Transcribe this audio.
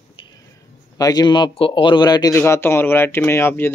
बाकी मैं आपको और वैरायटी दिखाता हूँ, और वैरायटी में आप ये।